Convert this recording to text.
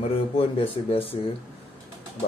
Kamera pun biasa-biasa.